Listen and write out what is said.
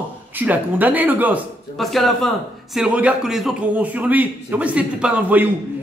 Tu l'as condamné, le gosse. Parce qu'à la fin, c'est le regard que les autres auront sur lui. Non, mais c'était pas un voyou.